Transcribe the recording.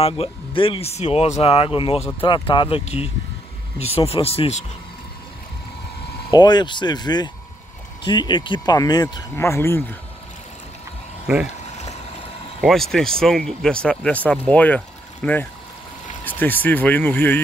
Água deliciosa, a água nossa tratada aqui de São Francisco. Olha pra você ver que equipamento mais lindo, né? Olha a extensão dessa boia, né? Extensiva aí no rio aí.